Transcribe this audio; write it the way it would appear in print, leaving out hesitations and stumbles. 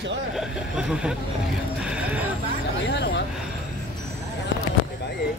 Nghỉ hết luôn hả?